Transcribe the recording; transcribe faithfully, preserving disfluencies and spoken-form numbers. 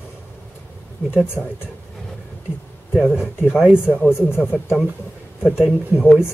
Mit der Zeit. Die, der, die Reise aus unserer verdammten, verdammten Häuser.